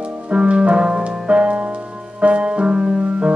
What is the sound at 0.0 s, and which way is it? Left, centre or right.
Music, right.